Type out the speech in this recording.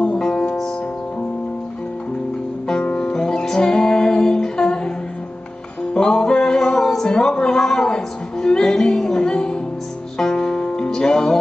But take her over hills and over highways, many lanes, in yellow.